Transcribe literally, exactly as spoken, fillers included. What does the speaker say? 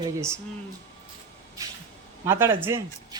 ಮಾತಾಡಜ್ಜಿ.